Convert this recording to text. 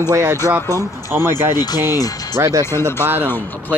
Way I drop him. Oh my god, he came right back from the bottom. A play.